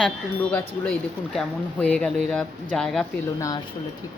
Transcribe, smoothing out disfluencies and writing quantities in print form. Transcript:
কুমড়ো গাছগুলো এই দেখুন কেমন হয়ে গেল, এরা জায়গা পেলো না আসলে ঠিক।